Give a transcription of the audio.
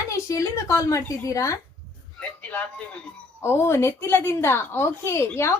ಜ್ಞಾನೇಶ್, ಎಲ್ಲಿಂದ ಕಾಲ್ ಮಾಡ್ತಿದ್ದೀರಾ? ಓ, ನೆತ್ತಿಲದಿಂದ. ಓಕೆ, ಯಾವ